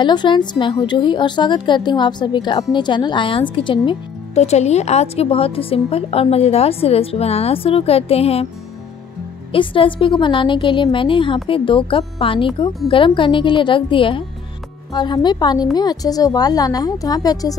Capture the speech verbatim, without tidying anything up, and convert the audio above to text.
Hello friends, मैं हूँ जूही और स्वागत करती हूँ आप सभी का अपने चैनल आयांस किचन में। तो चलिए आज की बहुत ही सिंपल और मज़ेदार सी रेसिपी बनाना शुरू करते हैं। इस रेसिपी को बनाने के लिए मैंने यहाँ पे दो कप पानी को गर्म करने के लिए रख दिया है और हमें पानी में अच्छे से उबाल लाना है। जहाँ पे अच्छे से।